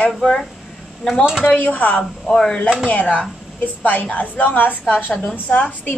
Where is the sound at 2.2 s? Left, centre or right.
Centre.